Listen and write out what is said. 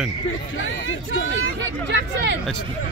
It's